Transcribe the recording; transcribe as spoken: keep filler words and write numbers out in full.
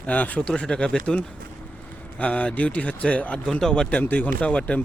সতেরোশো টাকা বেতন। ডিউটি হচ্ছে আট ঘন্টা, ওভার টাইম দুই ঘন্টা, ওভার টাইম।